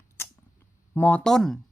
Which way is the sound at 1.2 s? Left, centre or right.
Centre.